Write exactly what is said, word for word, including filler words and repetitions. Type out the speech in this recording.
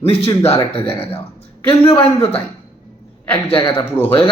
নিশ্চিন্তে আরেকটা জায়গা যাওয়া। কেন্দ্রীয় বাহিনী তো তাই, এক জায়গাটা পুরো হয়ে।